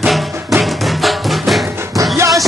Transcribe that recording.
Ya.